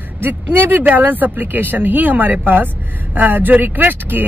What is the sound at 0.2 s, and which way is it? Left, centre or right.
Speech, right.